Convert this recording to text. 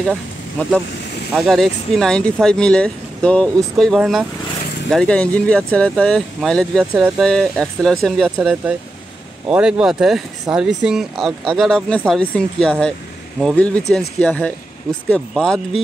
मतलब अगर XP 95 मिले तो उसको ही भरना, गाड़ी का इंजन भी अच्छा रहता है, माइलेज भी अच्छा रहता है, एक्सेलरेशन भी अच्छा रहता है। और एक बात है, सर्विसिंग, अगर आपने सर्विसिंग किया है, मोबिल भी चेंज किया है, उसके बाद भी।